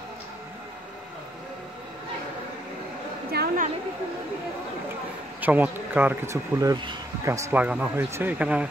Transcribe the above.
চমৎকার কিছু ফুলের গাছ লাগানো হয়েছে এখানে।